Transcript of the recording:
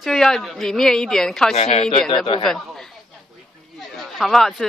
就要里面一点，靠心一点的部分，好不好吃？